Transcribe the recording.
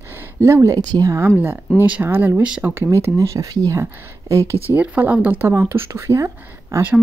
لو لقيتيها عامله نشا على الوش أو كمية النشا فيها كتير، فالأفضل طبعا تشطفيها عشان.